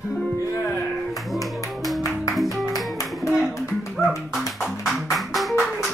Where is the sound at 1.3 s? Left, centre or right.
Centre.